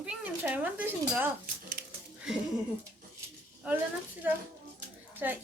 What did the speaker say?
빙님 잘 만드신다. 얼른 합시다. 자,